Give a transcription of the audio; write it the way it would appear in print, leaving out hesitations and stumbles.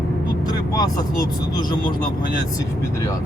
Тут три паса, хлопці, дуже можна обганяти всіх підряд.